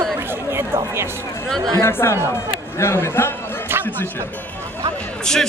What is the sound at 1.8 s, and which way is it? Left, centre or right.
A man's voice, left.